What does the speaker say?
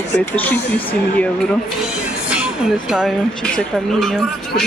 Купити 6-8 євро. Не знаю, чи це каміння.